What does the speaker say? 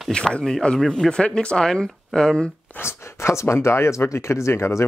Ich weiß nicht, also mir fällt nichts ein, was man da jetzt wirklich kritisieren kann. Da sehen